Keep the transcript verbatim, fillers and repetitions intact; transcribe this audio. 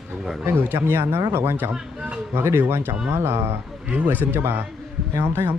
Đúng rồi, đúng Cái người chăm như anh nó rất là quan trọng. Và cái điều quan trọng đó là giữ vệ sinh cho bà. Em không thấy không.